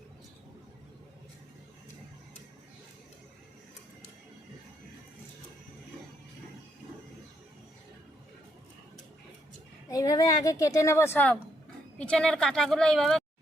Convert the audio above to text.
এইভাবে আগে কেটে নেব সব পিছনের কাঁটাগুলো এইভাবে।